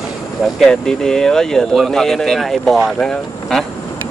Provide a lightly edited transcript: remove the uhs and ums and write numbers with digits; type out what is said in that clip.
สังเกตดีๆว่าเหยื่อตัวนี้นะครับไอ้บอดนะครับ ฮะ